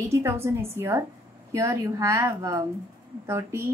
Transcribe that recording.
80,000 is here. Here you have 30,